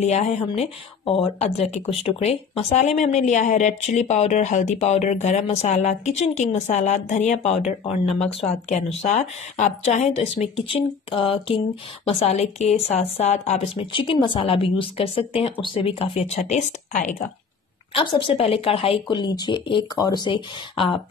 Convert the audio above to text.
लिया है हमने और अदरक के कुछ टुकड़े। मसाले में हमने लिया है red chilli powder, हल्दी पाउडर, गरम मसाला, किचन किंग मसाला, धनिया पाउडर और नमक स्वाद के अनुसार। आप चाहें तो इसमें किचन किंग मसाले के साथ साथ आप इसमें चिकन मसाला भी यूज़ कर सकते हैं, उससे भी काफ़ी अच्छा टेस्ट आएगा। अब सबसे पहले कढ़ाई को लीजिए एक और उसे आप